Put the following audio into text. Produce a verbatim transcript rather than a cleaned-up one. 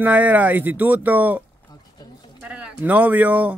Era instituto, novio.